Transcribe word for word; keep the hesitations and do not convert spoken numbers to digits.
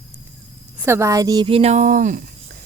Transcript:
สบายดีพี่น้อง